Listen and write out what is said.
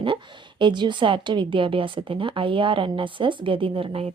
എഡ്യൂസാറ്റ് വിദ്യാഭ്യാസത്തിന്, IRNSS ഗതി നിർണയത്തിന്.